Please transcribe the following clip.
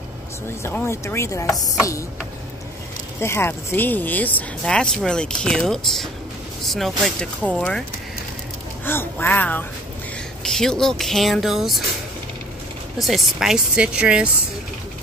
So these are the only three that I see. They have these. That's really cute. Snowflake decor. Oh, wow. Cute little candles. Let's say spice citrus.